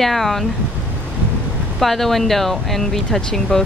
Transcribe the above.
Down by the window and be touching both.